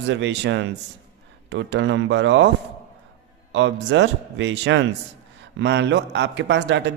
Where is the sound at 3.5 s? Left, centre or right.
Right.